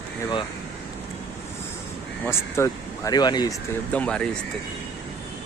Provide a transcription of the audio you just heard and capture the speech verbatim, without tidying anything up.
हे बघा, मस्त भारी वाणी दिसते, एकदम भारी दिसते.